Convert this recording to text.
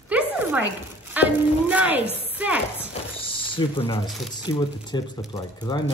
This is like a nice set. Super nice. Let's see what the tips look like, because I know.